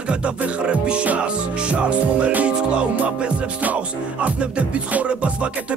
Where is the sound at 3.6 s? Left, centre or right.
Right.